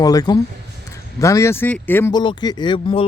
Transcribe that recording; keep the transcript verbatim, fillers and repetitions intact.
আলাইকুম। দাঁড়িয়ে আছি এম ব্লকে। এম।